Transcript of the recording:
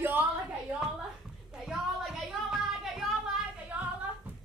Gaiola, gaiola, gaiola, gaiola, gaiola, gaiola.